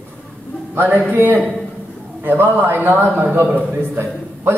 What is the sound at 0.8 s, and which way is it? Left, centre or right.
A man's voice, right.